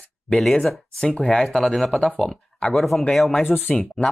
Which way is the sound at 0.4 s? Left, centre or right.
Centre.